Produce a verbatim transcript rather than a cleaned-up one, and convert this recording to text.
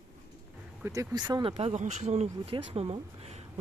Côté coussin, on n'a pas grand chose en nouveauté à ce moment.